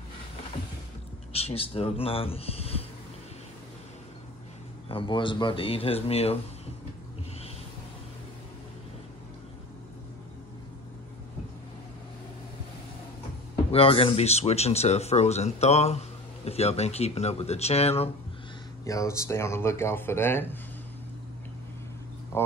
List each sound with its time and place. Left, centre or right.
1.3 s speech: centre
4.8 s speech: centre
13.7 s speech: centre
22.3 s speech: centre